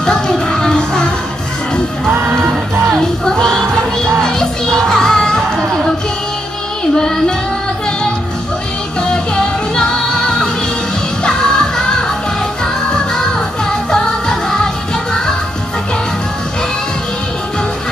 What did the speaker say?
どれがあった一歩左にした。だけど君はなぜ追いかけるの。君に届けどうか遠回りでも叫んでいる。